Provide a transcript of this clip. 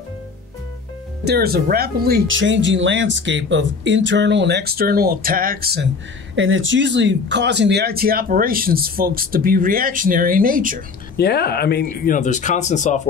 There is a rapidly changing landscape of internal and external attacks, and it's usually causing the IT operations folks to be reactionary in nature. Yeah, I mean, you know, there's constant software